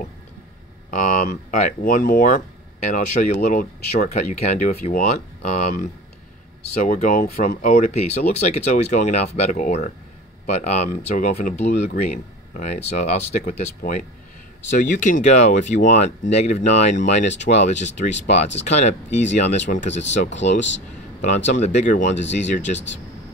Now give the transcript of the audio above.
All right, one more, and I'll show you a little shortcut you can do if you want. So we're going from O to P. So it looks like it's always going in alphabetical order. But so we're going from the blue to the green. All right, so I'll stick with this point. So you can go, if you want, negative 9 minus 12. It's just 3 spots. It's kind of easy on this one because it's so close. But on some of the bigger ones, it's easier just